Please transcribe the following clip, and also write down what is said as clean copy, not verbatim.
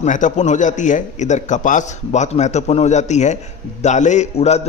महत्वपूर्ण हो जाती है, इधर कपास बहुत महत्वपूर्ण हो जाती है, दालें, उड़द,